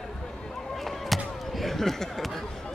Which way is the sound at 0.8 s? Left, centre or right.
Centre.